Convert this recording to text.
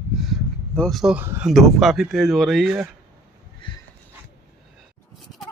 दोस्तों धूप काफ़ी तेज़ हो रही है।